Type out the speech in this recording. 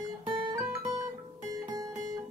(no speech)